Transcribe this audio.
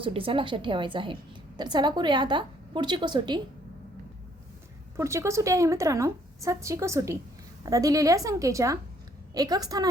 कसोटीचा लक्षात ठेवायचा आहे. तर चला करूया आता पुढची कसोटी. पुढची कसोटी आहे मित्रांनो 7ची कसोटी. आता दिलेल्या संख्येच्या एकक स्थानाच्या.